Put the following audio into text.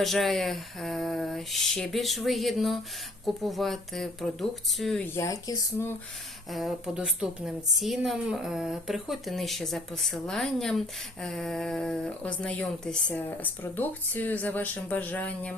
Бажає ще більш вигідно купувати продукцію якісну, по доступним цінам, приходьте нижче за посиланням, ознайомтеся з продукцією за вашим бажанням.